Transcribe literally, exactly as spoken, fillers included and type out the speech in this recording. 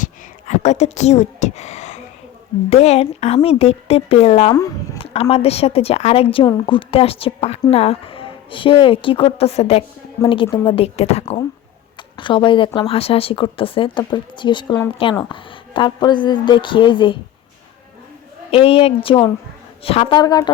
আর কত কিউট। দেন আমি দেখতে পেলাম আমাদের সাথে যে আরেকজন ঘুরতে আসছে পাকনা, সে কি করতেছে দেখ, মানে কি তোমরা দেখতে থাকো। সবাই দেখলাম হাসাহাসি করতেছে। তারপর জিজ্ঞেস করলাম কেন, তারপরে যে দেখি এই যে এই একজন সাঁতার কাটা।